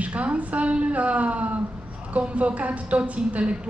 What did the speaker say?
Council, a convocat toți intelectualii.